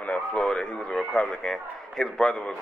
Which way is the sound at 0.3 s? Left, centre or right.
Left.